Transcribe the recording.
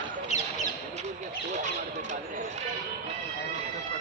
ಹುಡುಗರಿಗೆ ಕೋಚ್ ಮಾಡಬೇಕಾದ್ರೆ.